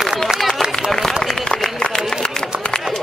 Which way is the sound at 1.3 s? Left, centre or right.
Centre.